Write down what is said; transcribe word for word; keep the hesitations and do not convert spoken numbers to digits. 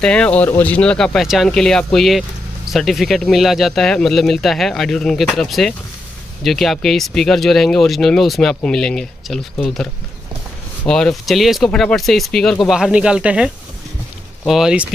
हैं और ओरिजिनल का पहचान के लिए आपको ये सर्टिफिकेट मिला जाता है, मतलब मिलता है ऑडियोटोन की तरफ से, जो कि आपके स्पीकर जो रहेंगे ओरिजिनल में उसमें आपको मिलेंगे। चलो उसको उधर, और चलिए इसको फटाफट से स्पीकर को बाहर निकालते हैं और इस।